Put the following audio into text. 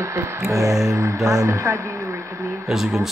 And as you can